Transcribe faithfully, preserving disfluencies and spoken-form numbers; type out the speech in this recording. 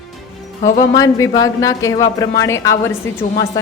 હવામાન વિભાગના કહેવા પ્રમાણે આ વર્ષે ચોમાસા.